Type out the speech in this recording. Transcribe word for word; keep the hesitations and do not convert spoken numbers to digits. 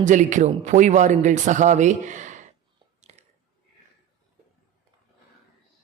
அஞ்சலிக்கிறோம். போய் வாருங்கள் சகாவே.